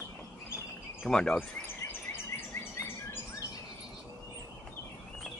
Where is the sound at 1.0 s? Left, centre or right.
Centre.